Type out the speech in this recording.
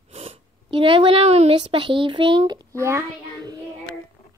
You know when I was misbehaving? Yeah. I am here.